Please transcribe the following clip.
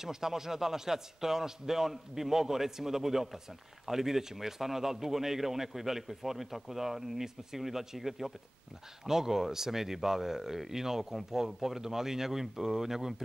Ćemo šta može Nadal na šljaci. To je ono gde on bi mogao, recimo, da bude opasan. Ali vidjet ćemo, jer stvarno Nadal dugo ne igra u nekoj velikoj formi, tako da nismo sigurni da će igrati opet. Da. Mnogo se mediji bave i Novakovom povredom, ali i njegovim.